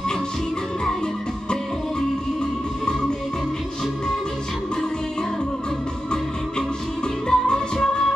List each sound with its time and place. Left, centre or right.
2.8 s music: left
7.2 s music: left